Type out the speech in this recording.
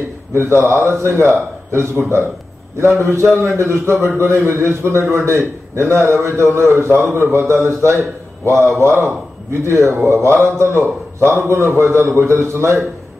మీరు చాలా ఆలస్యంగా తెలుసుకుంటారు. ఇలాంటి విషయాలన్నింటి దృష్టిలో పెట్టుకుని మీరు తీసుకున్నటువంటి నిర్ణయాలు ఏవైతే ఉన్నాయో అవి సానుకూల ఫలితాలు ఇస్తాయి. వారాంతంలో సానుకూల ఫలితాలు గోచరిస్తున్నాయి.